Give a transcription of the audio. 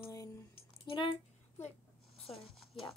You know, like, so, yeah.